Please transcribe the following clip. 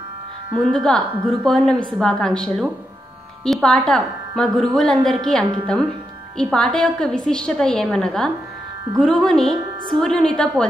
ముందుగా గురు పౌర్ణమి శుభాకాంక్షలు. ఈ పాట మా గురువులందరికీ అంకితం. ఈ పాట యొక్క విశిష్టత ఏమనగా, గురువుని సూర్యునితో.